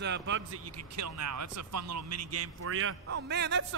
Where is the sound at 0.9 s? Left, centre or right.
Right.